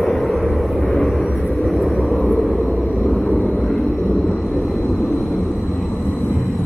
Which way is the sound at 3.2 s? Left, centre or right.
Left.